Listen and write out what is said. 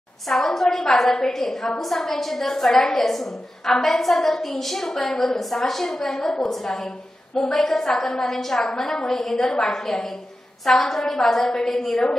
सावंतवाडी बाजारपेठेत हापूस आंब्यांचे दर कडाडले असून आंब्यांचा दर 300 रुपयांवरून 600 रुपयांवर पोहोचला आहे. मुंबईकर चाकरमान्यांच्या आगमनामुळे हे दर वाढले आहेत. सावंतवाडी बाजारपेठेत निरवडे.